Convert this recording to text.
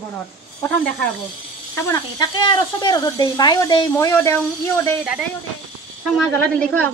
জীৱনত প্ৰথম দেখা পাব। চাব নাকি তাকে আৰু চবেই ৰ'দত দেই, মায়ো দেই, ময়ো দেওঁ, ইও দেই, দাদাইও দেই। চাওঁ মা জ্বালা দিল দেখুৱা।